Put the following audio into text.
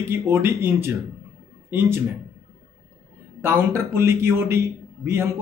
की OD inch में, counter pulley की ओडी भी हमको।